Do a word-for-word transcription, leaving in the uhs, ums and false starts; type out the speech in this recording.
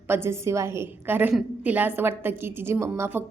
पॉझेसिव्ह आहे, कारण तिला असं वाटतं की तिची मम्मा फक्त.